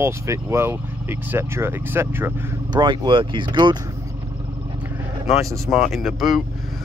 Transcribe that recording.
Fit well, etc., etc. Brightwork is good. Nice and smart in the boot.